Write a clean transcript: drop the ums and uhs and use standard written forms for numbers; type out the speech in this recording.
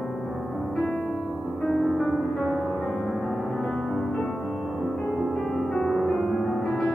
(no speech)